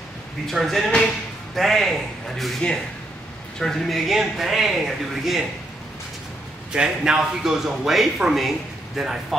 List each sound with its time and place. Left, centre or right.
0.5 s speech: centre
3.5 s a man's voice: centre
6.7 s a man's voice: centre